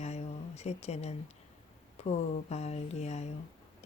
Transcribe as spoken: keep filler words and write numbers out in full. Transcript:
셋째는 브발리야요.